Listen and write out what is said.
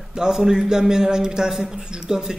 Daha sonra yüklenmeyen herhangi bir tanesini kutucuktan seçiyorum.